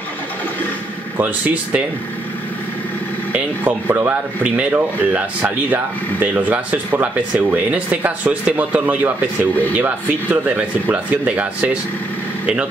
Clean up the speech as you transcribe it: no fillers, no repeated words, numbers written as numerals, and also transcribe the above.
Consiste en comprobar primero la salida de los gases por la PCV. En este caso, este motor no lleva PCV, lleva filtro de recirculación de gases. En